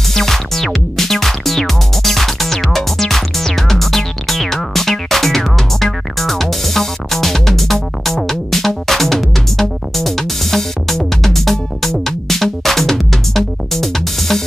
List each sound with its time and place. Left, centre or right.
0.1 s music: centre